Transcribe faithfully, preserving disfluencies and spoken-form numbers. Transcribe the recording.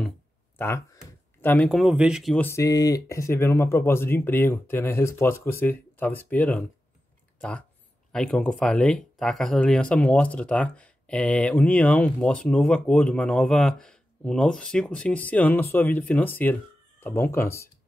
Tá? Também como eu vejo que você recebendo uma proposta de emprego, tendo a resposta que você estava esperando, tá? Aí, como que eu falei, tá? A carta da aliança mostra, tá? É, união, mostra um novo acordo, uma nova, um novo ciclo se iniciando na sua vida financeira, tá bom, Câncer?